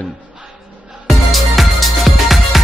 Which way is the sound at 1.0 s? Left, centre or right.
Centre.